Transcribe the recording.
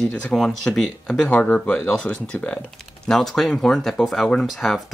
The second one should be a bit harder, but it also isn't too bad. Now it's quite important that both algorithms have